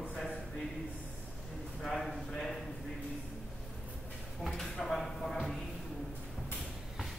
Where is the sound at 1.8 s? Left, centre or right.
Centre.